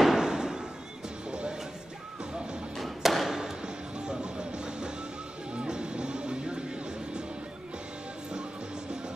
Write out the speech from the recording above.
Pull back? No. In front of the back. When you're here, right?